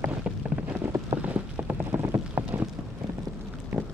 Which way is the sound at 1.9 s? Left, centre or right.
Right.